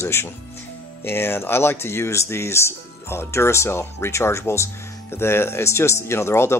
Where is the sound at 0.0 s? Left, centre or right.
Left.